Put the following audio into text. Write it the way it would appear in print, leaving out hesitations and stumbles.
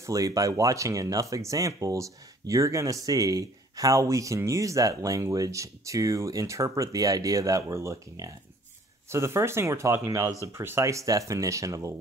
Hopefully, by watching enough examples, you're going to see how we can use that language to interpret the idea that we're looking at. So the first thing we're talking about is the precise definition of a